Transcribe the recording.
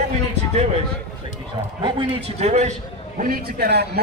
What we need to do is, we need to get out more.